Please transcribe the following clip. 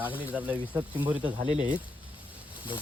लागलेले आहेत आपल्या 20 चिंबोरी तर झालेले आहेत.